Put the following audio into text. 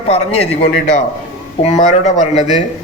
പറഞ്ഞു എഴുതിക്കൊണ്ടിട്ടോ. ഉമ്മാനോടാ പറയണത്.